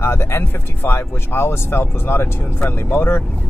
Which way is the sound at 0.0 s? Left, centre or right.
Left.